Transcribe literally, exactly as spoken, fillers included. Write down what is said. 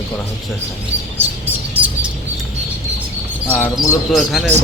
করা হচ্ছে এখানে। আর মূলত এখানে।